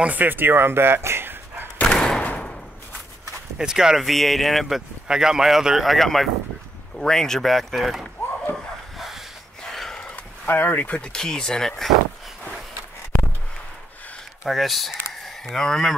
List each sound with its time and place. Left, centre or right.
0.0 s speech: right
1.8 s thump: centre
2.2 s a sound: left
3.5 s speech: centre
4.0 s speech: centre
5.0 s speech: centre
5.9 s speech: centre
8.9 s dog: centre
9.6 s gasp: centre
9.9 s a sound: left
10.4 s speech: left
11.1 s speech: centre
14.4 s a sound: centre
15.5 s speech: centre